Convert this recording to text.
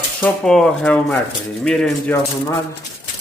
Що по геометрії? Міряємо діагональ.